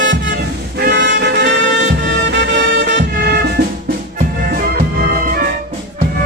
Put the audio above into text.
(no speech)